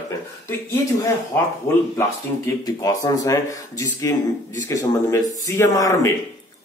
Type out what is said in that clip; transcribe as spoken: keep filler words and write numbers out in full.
हैं। तो ये जो है hot whole blasting के प्रिकॉशंस हैं जिसके जिसके संबंध में C M R में।